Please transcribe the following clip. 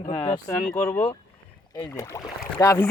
হ্যাঁ, স্নান করব। এই যে গা ভিজে।